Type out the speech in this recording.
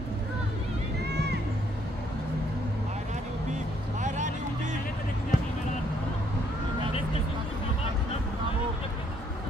Hai, Rani, un pic! Hai, Rani, un pic! Bravo!